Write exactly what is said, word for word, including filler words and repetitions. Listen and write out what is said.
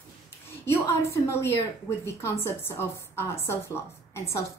You are familiar with the concepts of uh, self-love and self.